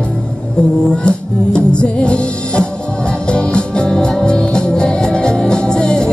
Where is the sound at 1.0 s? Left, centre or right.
Centre.